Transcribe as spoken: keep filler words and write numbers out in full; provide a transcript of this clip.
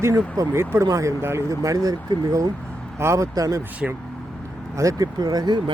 நுட்பம் ஏற்படுமாக இருந்தால் இது மனிதனுக்கு மிகவும் ஆபத்தான விஷயம். அதற்கு பிறகு.